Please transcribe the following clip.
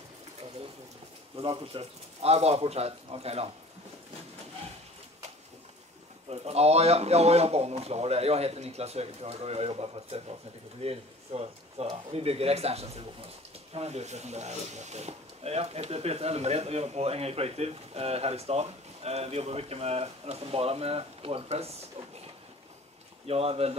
Det är bara fortsätt. Ja, bara fortsätt. Okej då. Ja, jag var nog klar där. Jag heter Niklas Högerkrag och jag jobbar på ett företag som heter Krokodil. Så, och vi bygger extensions till WooCommerce. Kan du presentera dig? Jag heter Peter Elmered och jobbar på Enga Creative här i stan. Vi jobbar mycket med, nästan bara med WordPress och jag är väl